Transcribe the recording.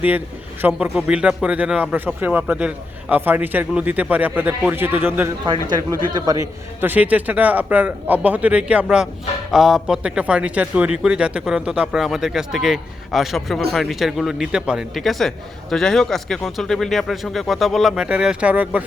দিয়ে সম্পর্ক build up করে যেন আমরা সবসময় আপনাদের ফার্নিচারগুলো দিতে পারি, আপনাদের পরিচিত জনদের ফার্নিচারগুলো দিতে পারি। তো সেই চেষ্টাটা আপনার অব্যাহত রেখে আমরা প্রত্যেকটা ফার্নিচার তৈরি করি, যাতে করে অন্তত আপনারা আমাদের কাছ থেকে সবসময় ফার্নিচারগুলো নিতে পারেন, ঠিক আছে? তো যাই হোক, আজকে কনসোল টেবিল নিয়ে আপনার সঙ্গে কথা বললাম। ম্যাটেরিয়ালসটা আরও একবার।